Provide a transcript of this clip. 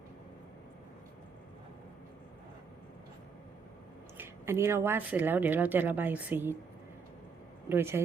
อันนี้เราวาดเสร็จแล้วเดี๋ยวเราจะระบายสี โดยใช้